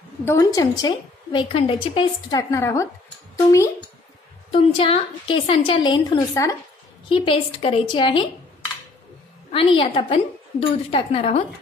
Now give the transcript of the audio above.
2 चमचे वेखंडाची पेस्ट टाकणार आहोत. तुम्ही तुमच्या केसांच्या लेंथनुसार ही पेस्ट करायची आहे. आणि यात आपण दूध टाकणार आहोत.